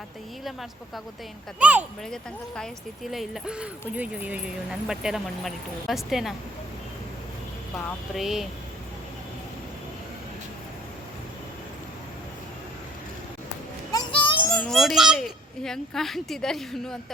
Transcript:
ಆತ ಈಗಲೇ ಮಾಡಿಸ್ಬೇಕಾಗುತ್ತೆ ಏನು ಕತೆ? ಬೆಳಗ್ಗೆ ತನಕ ಕಾಯೋ ಸ್ಥಿತಿಲೇ ಇಲ್ಲ. ಅಯ್ಯೋ ಅಯ್ಯೋ ಅಯ್ಯೋ ಅಯ್ಯೋ, ನನ್ನ ಬಟ್ಟೆ ಎಲ್ಲ ಮಣ್ಣು ಮಾಡಿಟ್ಟು ಅಷ್ಟೇನಾ? ಬಾಪ್ರೇ. ನೋಡಿ ಇಲ್ಲಿ ಹೆಂಗೆ ಕಾಣ್ತಿದ್ದಾರೆ ಇವನು ಅಂತ.